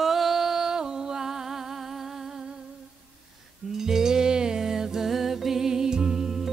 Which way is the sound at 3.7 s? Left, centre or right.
Centre.